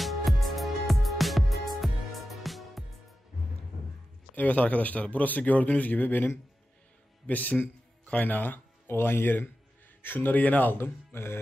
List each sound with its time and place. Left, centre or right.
0.0 s music: centre
4.4 s a man's voice: left
8.0 s a sound: left
8.9 s a man's voice: left
10.7 s speech: left